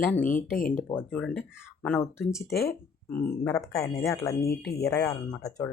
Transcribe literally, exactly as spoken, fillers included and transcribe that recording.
ఇలా నీట్గా ఎండిపోవాలి. చూడండి, మనం తుంచితే మిరపకాయ అనేది అట్లా నీట్గా ఎరగాలన్నమాట. చూడండి.